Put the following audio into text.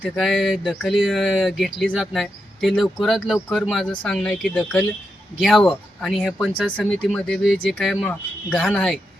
ते काय दखल घेतली जात नाही. ते लवकरात लवकर माझं सांगणं आहे की दखल घ्यावं आणि ह्या पंचायत समितीमध्ये बी जे काय घाण आहे.